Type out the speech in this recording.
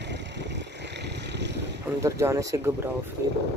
अंदर जाने से घबराओ फील।